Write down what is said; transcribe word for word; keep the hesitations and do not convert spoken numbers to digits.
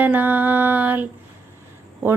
நாள்.